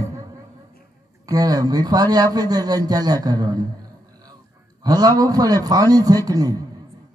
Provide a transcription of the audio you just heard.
કે વેપારી આપી દે એટલે ચાલ્યા કરવાનું. હલાવવું પડે, પાણી છે કે નહીં?